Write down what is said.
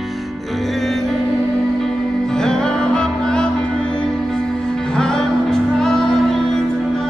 If there are boundaries, I will try to.